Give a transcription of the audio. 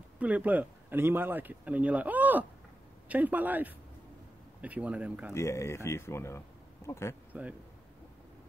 Brilliant player, and he might like it. And then you're like, oh, changed my life. If you're one of them kind of. Yeah, if you want to. Okay. So.